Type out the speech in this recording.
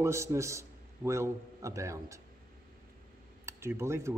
Lawlessness will abound. Do you believe the